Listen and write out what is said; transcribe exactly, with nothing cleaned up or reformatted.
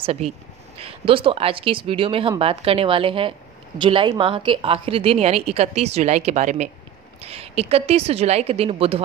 सभी। दोस्तों, आज की इस वीडियो में हम बात करने वाले हैं जुलाई माह के आखिरी दिन यानी इकतीस जुलाई के बारे में। इकतीस जुलाई के दिन बुधवार।